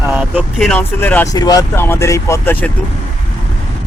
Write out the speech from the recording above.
দক্ষিণ অঞ্চলের আশীর্বাদ আমাদের এই পদ্মা সেতু।